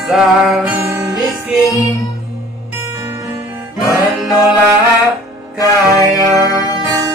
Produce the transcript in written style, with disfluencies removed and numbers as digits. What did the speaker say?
Dan miskin menolak kaya.